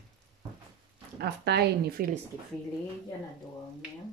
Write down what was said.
Αυτά είναι φίλες και φίλοι, για να δούμε.